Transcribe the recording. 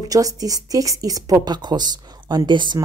Justice takes its proper course on this matter.